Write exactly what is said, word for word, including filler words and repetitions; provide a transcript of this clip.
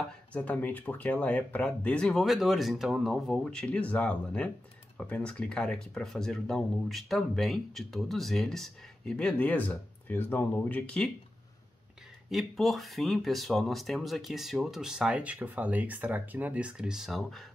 Exatamente porque ela é para desenvolvedores, então eu não vou utilizá-la, né? Vou apenas clicar aqui para fazer o download também de todos eles e beleza, fiz o download aqui. E por fim, pessoal, nós temos aqui esse outro site que eu falei que estará aqui na descrição.